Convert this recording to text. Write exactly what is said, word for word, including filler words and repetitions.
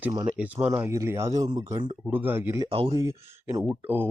ಮನೆ ಯಜಮಾನ ಆಗಿರಲಿ, ಯಾವುದೇ ಒಂದು ಗಂಡು ಹುಡುಗ ಆಗಿರಲಿ, ಅವರಿಗೆ ಏನು ಊಟ.